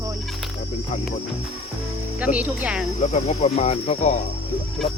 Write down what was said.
คน เป็นพันคน ก็มีทุกอย่าง แล้วก็งบประมาณเขาก็